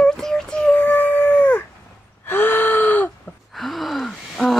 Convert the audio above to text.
It's here, it's here!